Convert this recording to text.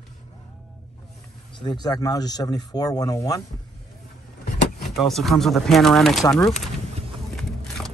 So the exact mileage is 74,101. It also comes with a panoramic sunroof.